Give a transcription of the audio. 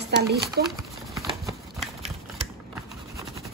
Está listo.